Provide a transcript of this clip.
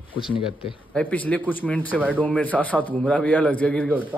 कुछ नहीं कहते भाई। पिछले कुछ मिनट से भाई डोम मेरे साथ साथ घूम रहा है, अलग जगह गिर गया होता।